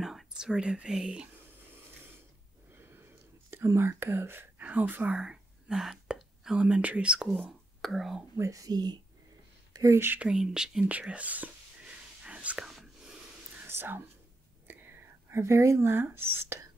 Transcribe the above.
No, it's sort of a mark of how far that elementary school girl with the very strange interests has come. So, our very last